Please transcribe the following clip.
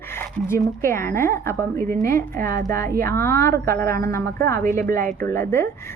ജിമുക്കയാണ്. അപ്പം ഇതിന് ഈ 6 കളറാണ് നമുക്ക് അവൈലബിൾ ആയിട്ടുള്ളത്.